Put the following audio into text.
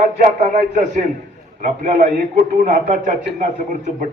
राज्यात आणायचं असेल तर आपल्याला एकवटून हाताच्या चिन्हासमोरचं बटन.